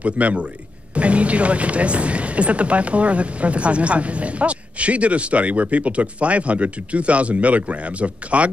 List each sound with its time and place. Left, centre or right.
0.0 s speech: right